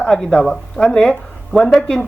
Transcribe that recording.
ಆಗಿದ್ದಾವ. ಅಂದ್ರೆ ಒಂದಕ್ಕಿಂತ.